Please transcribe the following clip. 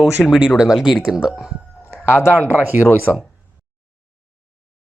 Social മീഡിയയിലൂടെ നൽകിയിരിക്കുന്നത്. അതാണ് ഹീറോയിസം.